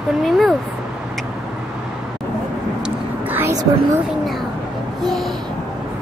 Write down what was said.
When we move. Guys, we're moving now. Yay!